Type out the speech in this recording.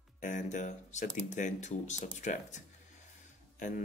and set the blend to subtract. And